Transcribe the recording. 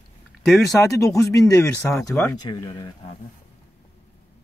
Devir saati 9000 devir saati var. 9000 çeviriyor, evet abi.